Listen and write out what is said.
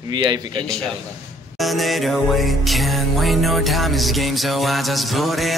VIP cutting करेंगे। Can't wait, no time is a game, so I just put it.